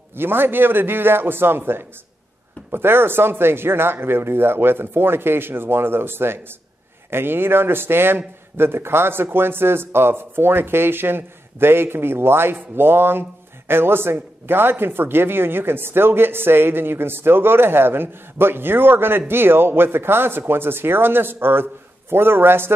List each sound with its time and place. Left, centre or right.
0.1 s speech: right